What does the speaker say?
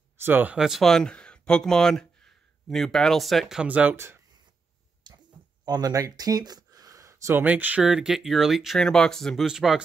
So that's fun. Pokemon new battle set comes out on the 19th. So make sure to get your Elite Trainer boxes and booster boxes.